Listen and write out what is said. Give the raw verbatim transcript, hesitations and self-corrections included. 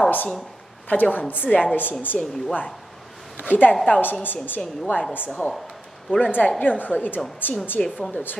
心，它就很自然的显现于外。一旦道心显现于外的时候，不论在任何一种境界风的吹。